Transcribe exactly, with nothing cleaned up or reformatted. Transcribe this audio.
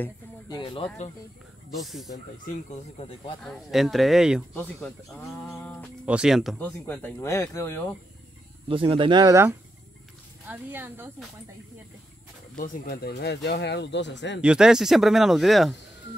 Y en el otro, doscientos cincuenta y cinco, doscientos cincuenta y cuatro. Entre ellos. doscientos cincuenta. Ah. O ciento. doscientos cincuenta y nueve, creo yo. doscientos cincuenta y nueve, ¿verdad? Habían doscientos cincuenta y siete. doscientos cincuenta y nueve, ya van a llegar los doscientos sesenta. ¿Y ustedes sí siempre miran los videos?